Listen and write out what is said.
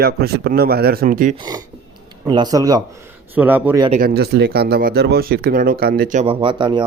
कृषी उत्पन्न बाजार समिती लासलगाव सोलापूर या ठिकाणचे असले कांदा बाजारभाव. शेतकरी मित्रांनो, कांद्याच्या भावात आणि.